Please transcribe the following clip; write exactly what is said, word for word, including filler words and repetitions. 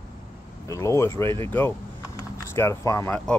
The lower's ready to go. Just gotta find my